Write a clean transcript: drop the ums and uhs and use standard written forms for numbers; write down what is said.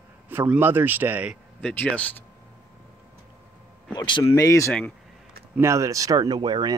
for Mother's Day that just looks amazing now that it's starting to wear in.